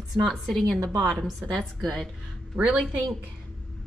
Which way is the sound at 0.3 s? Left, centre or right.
Centre.